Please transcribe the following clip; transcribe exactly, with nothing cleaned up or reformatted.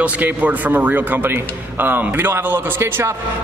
Skateboard from a real company. Um, if you don't have a local skate shop,